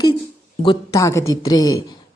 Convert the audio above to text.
ಗೊತ್ತಾಗದಿದ್ದರೆ.